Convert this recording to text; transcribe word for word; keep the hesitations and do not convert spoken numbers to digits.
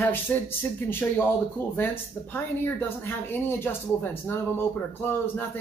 Have Sid, Sid can show you all the cool vents. The Pioneer doesn't have any adjustable vents. None of them open or close, nothing.